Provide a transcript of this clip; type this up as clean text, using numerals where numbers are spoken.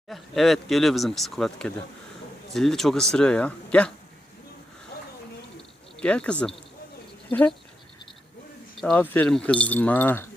Evet, geliyor bizim psikopat kedi. Zilli çok ısırıyor ya. Gel. Gel kızım. Aferin kızıma.